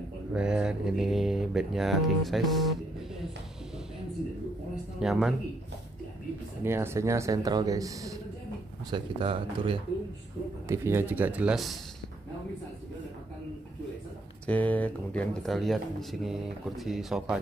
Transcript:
Dan ini bednya king size, nyaman. Ini AC-nya sentral guys, bisa kita atur ya. TV-nya juga jelas. Oke, kemudian kita lihat di sini kursi sofa.